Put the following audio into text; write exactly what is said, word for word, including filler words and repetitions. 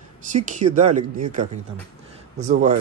Сикхи, да, или как они там называют.